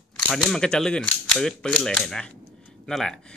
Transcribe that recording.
คราวนี้มันก็จะลื่นปื๊ดปื๊ดเลยเห็นไหม นั่นแหละ